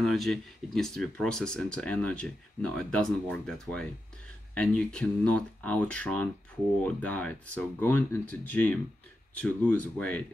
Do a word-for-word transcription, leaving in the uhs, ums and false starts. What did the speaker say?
Energy, it needs to be processed into energy. No, it doesn't work that way. And you cannot outrun poor diet. So going into gym to lose weight.